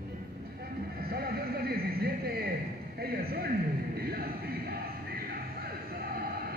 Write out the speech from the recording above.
Son las 2:17. Ellas son las Divas de la Salsa.